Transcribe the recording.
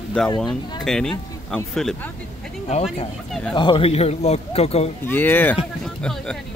That one, Kenny and Philip. Oh, okay. Yeah. Oh, your Coco. Yeah.